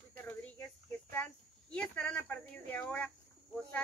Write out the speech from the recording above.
Rodríguez, que están y estarán a partir de ahora gozando.